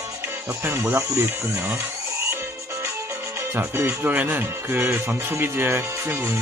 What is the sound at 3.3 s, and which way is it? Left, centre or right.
Speech, right.